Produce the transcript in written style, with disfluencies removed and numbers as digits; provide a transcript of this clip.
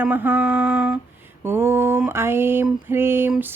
నమః. ఓం ఐం హ్రీం.